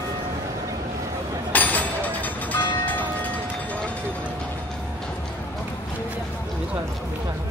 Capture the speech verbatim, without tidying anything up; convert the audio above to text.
没穿，没穿。